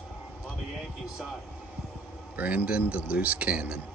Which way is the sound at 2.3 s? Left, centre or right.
Right.